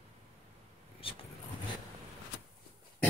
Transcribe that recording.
Just put it on.